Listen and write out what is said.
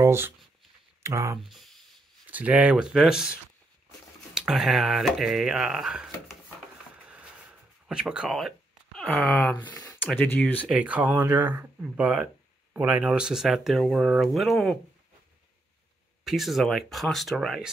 Today with this, I had a, whatchamacallit? I did use a colander, but what I noticed is that there were little pieces of like pasta rice.